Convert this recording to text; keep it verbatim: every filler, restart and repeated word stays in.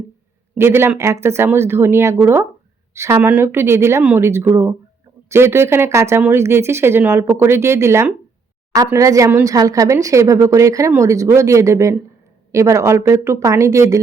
দিয়ে দিলাম এক চা চামচ ধনিয়া গুঁড়ো, সামান্য একটু দিয়ে দিলাম মরিচ গুঁড়ো। যেহেতু এখানে কাঁচা মরিচ দিয়েছি সেজন্য অল্প করে দিয়ে দিলাম। আপনারা যেমন ঝাল খাবেন সেইভাবে করে এখানে মরিচ গুঁড়ো দিয়ে দেবেন। এবার অল্প একটু পানি দিয়ে দিলাম।